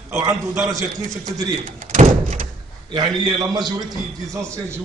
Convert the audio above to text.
أو عنده درجه 2 في التدريب. يعني la majorité des anciens.